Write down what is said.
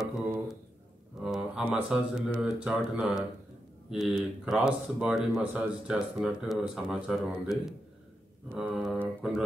నాకు ఆ మసాజ్లు చాటున ఈ cross body massage చేస్తున్నట్టు సమాచారం ఉంది. కొన్ని.